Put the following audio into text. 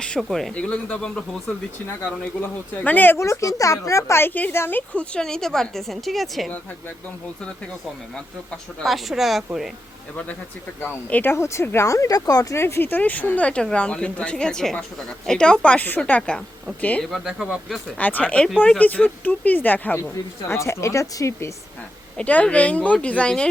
500 করে। এগুলো কিন্তু আমরা হোলসেল দিচ্ছি না, কারণ এগুলো হচ্ছে মানে এগুলো কিন্তু আপনারা পাইকারি দামে খুচরা নিতে পারতেছেন, ঠিক আছে? এগুলো থাকবে একদম হোলসেলের থেকেও কমে, মাত্র 500 টাকা। 500 টাকা করে। এবার দেখাচ্ছি একটা গাউন। এটা হচ্ছে গ্রাউন্ড, এটা কটনের ভিতরে সুন্দর একটা গ্রাউন্ড কিন্তু, ঠিক আছে? এটাও 500 টাকা। ওকে, এবার দেখাবো আপনাকে। আচ্ছা, এরপরে কিছু টু পিস দেখাবো। আচ্ছা, এটা থ্রি পিস। হ্যাঁ, এটা রেইনবো ডিজাইনের।